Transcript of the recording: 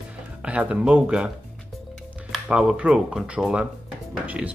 I have the Moga PowerPro controller, which is